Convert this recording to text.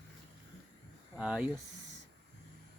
Ayos.